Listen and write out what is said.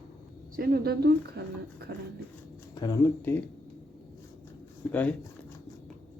Sen oda dur karanlık. Karanlık değil. Gayet.